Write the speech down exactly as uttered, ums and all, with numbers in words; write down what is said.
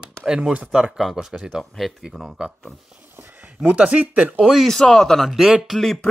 En muista tarkkaan, koska siitä on hetki, kun on kattonut. Mutta sitten, oi saatana, Deadly.